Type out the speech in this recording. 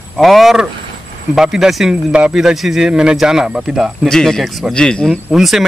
और बापी दासी से मैंने जाना, बापीदा स्नेक एक्सपर्ट, उनसे।